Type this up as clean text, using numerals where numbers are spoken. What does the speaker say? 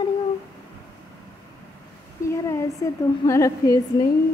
रही हूँ यार, ऐसे तो हमारा फेस नहीं।